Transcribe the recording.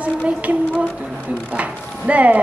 네.